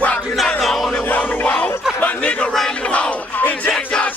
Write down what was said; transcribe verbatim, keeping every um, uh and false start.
You're not the only one who won't. My nigga ran you home. Inject y'all.